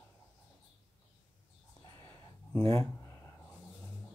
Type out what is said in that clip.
Ne.